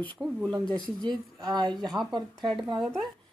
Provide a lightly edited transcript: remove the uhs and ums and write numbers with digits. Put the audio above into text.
उसको वुलन जैसी ये यहाँ पर थ्रेड बना जाता है।